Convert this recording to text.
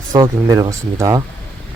앞서 경매를 봤습니다.